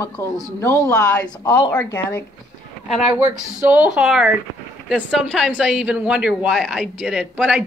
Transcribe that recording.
Chemicals, no lies, all organic. And I worked so hard that sometimes I even wonder why I did it. But I